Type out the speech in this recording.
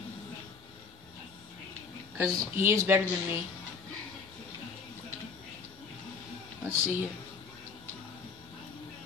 Because he is better than me. Let's see here.